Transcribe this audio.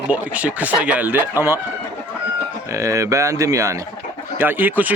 Kısa geldi ama beğendim yani. Ya ilk uçuş.